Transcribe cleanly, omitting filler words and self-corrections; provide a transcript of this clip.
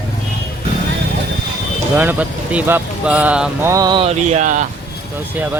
Ganpati Bappa Morya. તો છે.